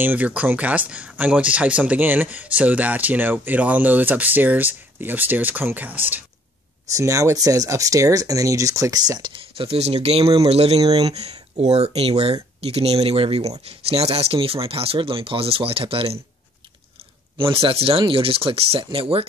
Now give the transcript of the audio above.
Name of your Chromecast. I'm going to type something in so that, you know, it all knows it's upstairs, the upstairs Chromecast. So now it says upstairs, and then you just click set. So if it was in your game room or living room or anywhere, you can name it whatever you want. So now it's asking me for my password. Let me pause this while I type that in. Once that's done, you'll just click set network.